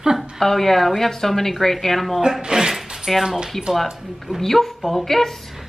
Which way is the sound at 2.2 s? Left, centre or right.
Centre.